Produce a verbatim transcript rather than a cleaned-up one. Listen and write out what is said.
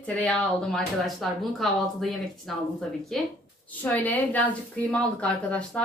Tereyağı aldım arkadaşlar. Bunu kahvaltıda yemek için aldım tabii ki. Şöyle birazcık kıyma aldık arkadaşlar.